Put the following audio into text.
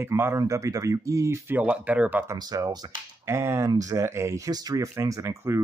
Modern WWE feel a lot better about themselves, and a history of things that include